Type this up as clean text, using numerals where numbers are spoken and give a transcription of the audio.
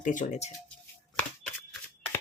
চলেছে।